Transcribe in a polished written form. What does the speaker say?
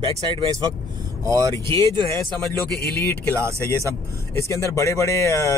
Back side में इस वक्त। और ये जो है समझ लो कि इलीट क्लास है ये सब। इसके अंदर बड़े बड़े।